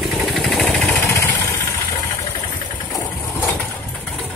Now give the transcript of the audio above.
(no speech)